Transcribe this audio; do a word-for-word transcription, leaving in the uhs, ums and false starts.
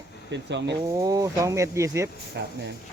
เป็นสองเมตร โอ้สองเมตรยี่สิบ ครับแม่น